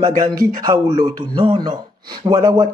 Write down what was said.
magangi hau loto. Non, non. Wala.